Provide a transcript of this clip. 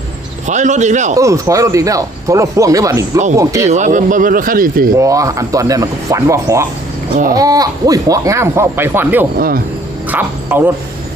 ถอยรถอีกแล้ว เออ ถอยรถอีกแล้ว ถอยรถพ่วงได้บัดนี้ รถพ่วงแก่ ที่ว่าเป็นรถคันนี้ติ บ่ อันตอนนั้นน่ะก็ฝันว่าเหาะ เหาะ อุ้ย เหาะงาม เหาะไปฮอดเร็ว เออ ขับเอารถ